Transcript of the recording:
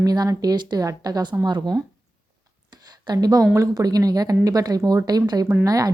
தான டேஸ்ட்டு அட்டகாசமாக இருக்கும். கண்டிப்பாக உங்களுக்கும் பிடிக்கும்னு நினைக்கிறேன். கண்டிப்பாக ஒரு டைம் ட்ரை பண்ணால்.